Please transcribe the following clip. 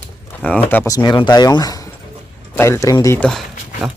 Oo, tapos meron tayong tile trim dito, no?